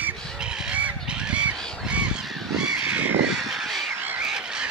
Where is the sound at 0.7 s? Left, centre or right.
Right.